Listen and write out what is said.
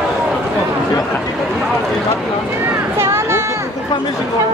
세환아.